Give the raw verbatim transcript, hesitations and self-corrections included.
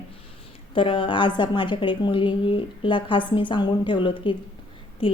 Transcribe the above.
तर आज माझ्याकडे एक मुलीला खास मी सांगून ठेवलं होतं की तिला.